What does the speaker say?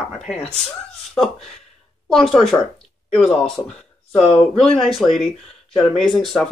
My pants. So, long story short, it was awesome. So, really nice lady. She had amazing stuff.